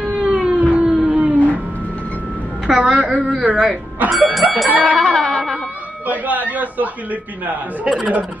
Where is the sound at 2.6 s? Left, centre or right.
Right.